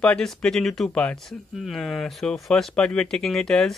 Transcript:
Part is split into two parts. So first part we are taking it as